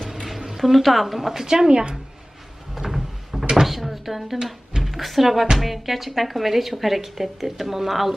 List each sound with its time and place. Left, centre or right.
0.1 s a woman's voice: centre
1.7 s speech: right
2.7 s a sound: centre
3.7 s a woman's voice: centre